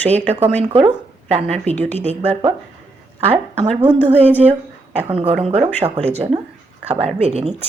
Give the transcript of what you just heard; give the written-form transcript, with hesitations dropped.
একটা কমেন্ট করো রান্নার ভিডিওটি দেখবার পর, আর আমার বন্ধু হয়ে যেও। এখন গরম গরম সকলের জন্য খাবার বেড়ে নিচ্ছি।